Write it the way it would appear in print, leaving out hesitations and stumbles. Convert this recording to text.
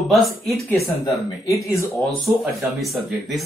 बस इट के संदर्भ में, it is also a dummy subject. This